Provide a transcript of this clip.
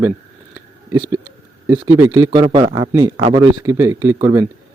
স্কিপে click করার পর আপনি আবারও স্কিপে ক্লিক করবেন।